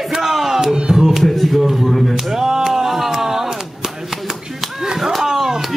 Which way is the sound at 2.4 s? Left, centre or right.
Centre.